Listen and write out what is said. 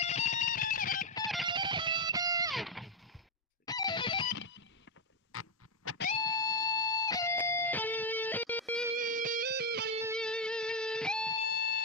(no speech)